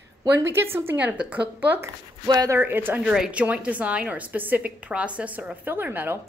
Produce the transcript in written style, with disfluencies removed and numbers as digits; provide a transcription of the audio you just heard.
When we get something out of the cookbook, whether it's under a joint design or a specific process or a filler metal,